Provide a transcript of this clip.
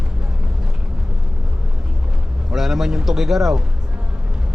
Wala naman yung Tuguegarao.